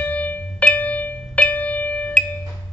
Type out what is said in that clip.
(no speech)